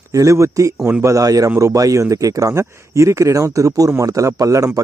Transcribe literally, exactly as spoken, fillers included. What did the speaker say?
எழுபத்தி ஒன்பதாயிரம் ரூபாய் வந்து கேட்குறாங்க. இருக்கிற இடம் திருப்பூர் மாவட்டத்தில் பல்லடம்.